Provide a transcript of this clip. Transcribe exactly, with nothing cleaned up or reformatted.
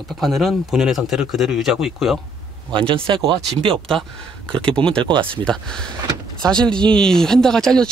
백판엘은 본연의 상태를 그대로 유지하고 있고요. 완전 새거와 진배 없다, 그렇게 보면 될 것 같습니다. 사실 이 휀다가 잘렸.